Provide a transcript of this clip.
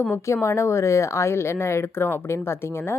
முக்கியமான ஒரு ஆயில் என்ன எடுக்கிறோம் அப்படின்னு பார்த்தீங்கன்னா,